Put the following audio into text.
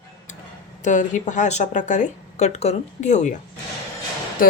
तर ही पहा, अशा प्रकारे कट करून घेऊया. तर.